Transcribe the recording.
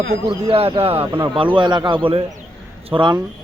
পুকুর দিয়া এটা আপনার বালুয়া এলাকা বলে ছড়ান।